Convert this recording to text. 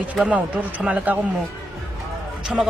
Ba maoto re thoma le ka go mo thoma.